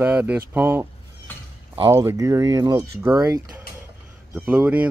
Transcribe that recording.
Inside this pump, all the gear end looks great. The fluid end.